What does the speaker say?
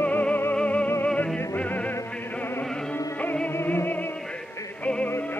Ogni femmina come ti.